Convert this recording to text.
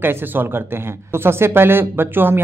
कैसे सॉल्व करते हैं। तो सबसे पहले बच्चों हम